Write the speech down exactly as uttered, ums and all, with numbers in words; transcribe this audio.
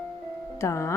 Так.